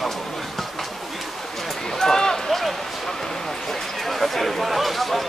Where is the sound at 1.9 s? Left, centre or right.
Centre.